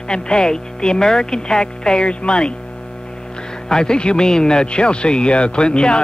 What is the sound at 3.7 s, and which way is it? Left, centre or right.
Speech, centre.